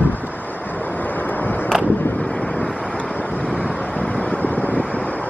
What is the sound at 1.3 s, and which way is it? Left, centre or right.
Vehicle, left.